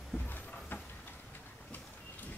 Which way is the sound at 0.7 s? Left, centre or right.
Left.